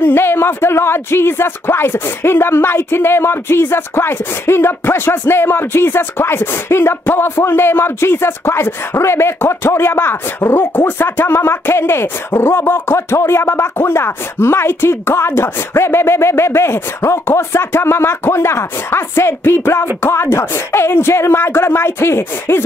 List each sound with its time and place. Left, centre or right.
0.0 s speech: left